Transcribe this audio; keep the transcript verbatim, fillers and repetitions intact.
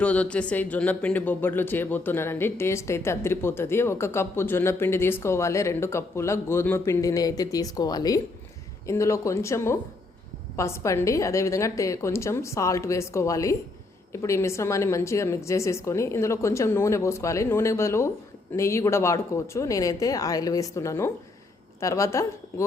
ఈరోజు వచ్చేసి జొన్న పిండి బొబ్బట్లు చేయబోతున్నానండి. టేస్ట్ అయితే అదిరిపోతుంది. ఒక కప్పు జొన్న పిండి తీసుకోవాలి, రెండు కప్పుల గోధుమ పిండిని అయితే తీసుకోవాలి. ఇందులో కొంచెము పసుపు అండి, అదేవిధంగా టే కొంచెం సాల్ట్ వేసుకోవాలి. ఇప్పుడు ఈ మిశ్రమాన్ని మంచిగా మిక్స్ చేసేసుకొని ఇందులో కొంచెం నూనె పోసుకోవాలి. నూనె బదులు నెయ్యి కూడా వాడుకోవచ్చు, నేనైతే ఆయిల్ వేస్తున్నాను. తర్వాత గో